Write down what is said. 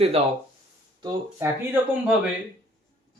দাও। তো একই রকমভাবে।